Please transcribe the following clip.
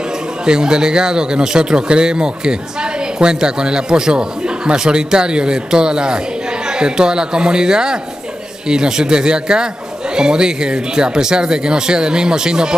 Es un delegado que nosotros creemos que cuenta con el apoyo mayoritario de toda la comunidad y desde acá, como dije, a pesar de que no sea del mismo signo.